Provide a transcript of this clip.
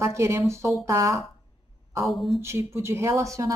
Tá querendo soltar algum tipo de relacionamento.